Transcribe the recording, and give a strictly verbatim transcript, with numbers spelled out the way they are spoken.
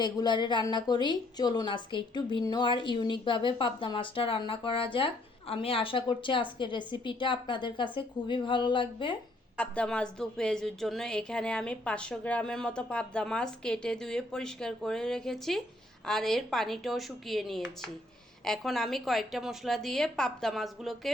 রেগুলারে রান্না করি। চলুন আজকে একটু ভিন্ন আর ইউনিকভাবে পাবদা মাছটা রান্না করা যাক। আমি আশা করছি আজকের রেসিপিটা আপনাদের কাছে খুবই ভালো লাগবে। পাবদা মাছ দু পেঁয়াজের জন্য এখানে আমি পাঁচশো গ্রামের মতো পাবদা মাছ কেটে ধুয়ে পরিষ্কার করে রেখেছি আর এর পানিটাও শুকিয়ে নিয়েছি। এখন আমি কয়েকটা মশলা দিয়ে পাবদা মাছগুলোকে